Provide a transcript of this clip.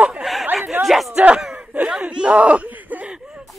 I don't know. Jester! Not me. No!